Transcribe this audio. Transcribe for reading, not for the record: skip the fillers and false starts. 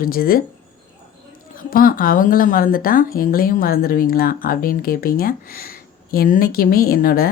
புரிஞ்சுது. அப்போ அவங்கள மறந்துட்டா எங்களையும் மறந்துடுவீங்களா அப்படின்னு கேட்பீங்க. என்றைக்குமே என்னோடய.